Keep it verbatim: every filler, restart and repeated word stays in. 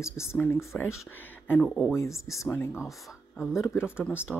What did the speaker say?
Be smelling fresh and will always be smelling of a little bit of Domestos.